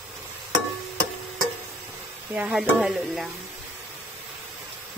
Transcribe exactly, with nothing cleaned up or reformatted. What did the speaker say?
Kaya halo-halo lang.